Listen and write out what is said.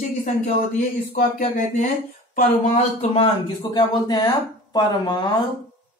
की संख्या होती है, इसको आप क्या कहते हैं? परमाणु क्रमांक। इसको क्या बोलते हैं आप? परमाणु।